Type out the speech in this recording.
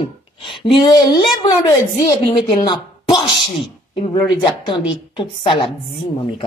Li rele Blondedy epi l mete l nan pòch li. Epi Blondedy ap tande tout sa l ap di Manmi.